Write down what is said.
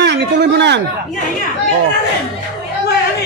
Ituloy mo na yan. Oh.